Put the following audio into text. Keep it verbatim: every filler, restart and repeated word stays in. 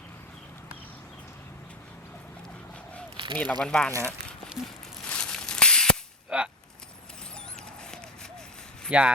มีดเราบ้านๆนะฮะ อย่า